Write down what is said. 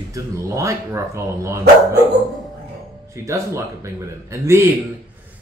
Didn't like Rock Island Line being beaten. She doesn't like it being beaten. And then